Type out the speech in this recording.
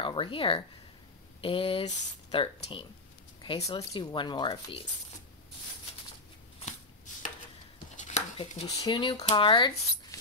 Over here is 13. Okay, so let's do one more of these. Pick two new cards.